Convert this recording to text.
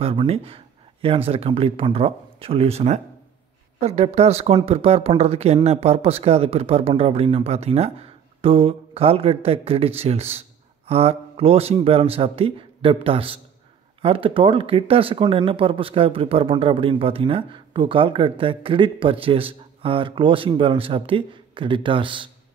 பண்ணி ஆன்சரை கம்ப்ளீட் பண்ணுறோம் சொல்யூஷனை. Debtors account prepare பண்ணுறதுக்கு என்ன பர்பஸ்க்காக அதை ப்ரிப்பேர் பண்ணுறோம் அப்படின்னு பார்த்தீங்கன்னா, to calculate the credit sales or closing balance of the debtors. அடுத்து total creditors account என்ன பர்பஸ்க்காக ப்ரிப்பேர் பண்ணுறோம் அப்படின்னு பார்த்தீங்கன்னா, to calculate the credit purchase or closing balance of the creditors.